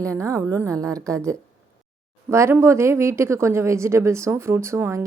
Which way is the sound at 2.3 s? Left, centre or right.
Right.